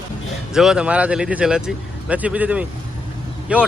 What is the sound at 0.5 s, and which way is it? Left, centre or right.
Speech, centre.